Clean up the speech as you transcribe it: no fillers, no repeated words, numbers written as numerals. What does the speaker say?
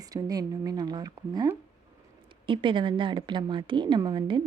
வந்து இன்னுமே நல்லாயிருக்குங்க. இப்போ இதை வந்து அடுப்பில் மாற்றி நம்ம வந்து